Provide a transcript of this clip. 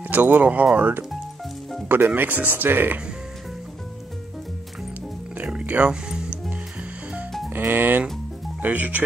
It's a little hard, but it makes it stay. There we go. And there's your